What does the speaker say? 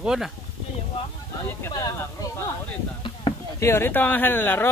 Una. Sí, ahorita van a hacer el arroz.